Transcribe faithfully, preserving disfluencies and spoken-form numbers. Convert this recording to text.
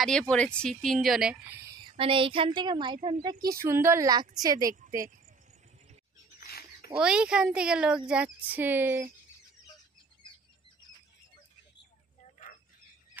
দাঁড়িয়ে পড়েছি তিনজনে। মানে এইখান থেকে মাইথনটা কি সুন্দর লাগছে দেখতে। ওইখান থেকে লোক যাচ্ছে।